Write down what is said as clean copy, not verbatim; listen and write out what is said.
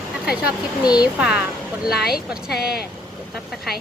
ถ้าใครชอบคลิปนี้ฝากกดไลค์ กดแชร์ กด Subscribe.